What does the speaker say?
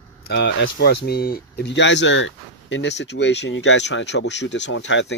As far as me, if you guys are in this situation, you guys trying to troubleshoot this whole entire thing.